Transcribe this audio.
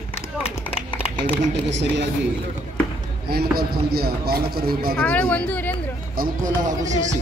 2 ಗಂಟೆಗೆ ಸರಿಯಾಗಿ ಹ್ಯಾಂಡ್ಬಾಲ್ ಪಂದ್ಯ ಬಾಲಕರ ವಿಭಾಗದಲ್ಲಿ ಅಂಕೋಲ ಹಾಗೂ ಸಿರ್ಸಿ.